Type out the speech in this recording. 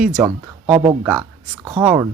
অবজ্ঞা, স্কর্ন।